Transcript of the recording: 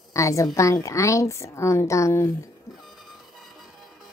Also Bank 1 und dann.